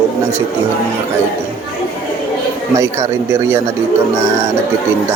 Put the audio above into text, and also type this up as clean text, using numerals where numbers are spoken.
Loob ng City Hall, mga ka-idol. May karinderya na dito na nagtitinda.